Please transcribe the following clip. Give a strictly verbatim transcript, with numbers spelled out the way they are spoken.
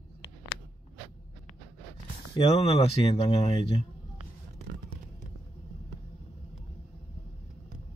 ¿Y a dónde la sientan a ella?